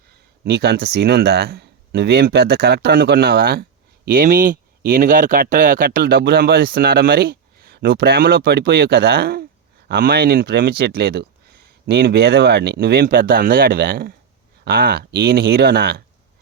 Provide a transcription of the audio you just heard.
నీకంత సీనుందా? నువ్వేం పెద్ద కలెక్టర్ అనుకున్నావా? ఏమి ఈయనగారు కట్టలు డబ్బులు సంపాదిస్తున్నారా మరి? నువ్వు ప్రేమలో పడిపోయావు కదా. అమ్మాయి నేను ప్రేమించట్లేదు, నేను భేదవాడిని, నువ్వేం పెద్ద అందగాడివా? ఈయన హీరోనా?